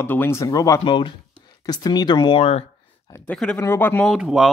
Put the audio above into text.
The wings in robot mode, because to me they're more decorative in robot mode, while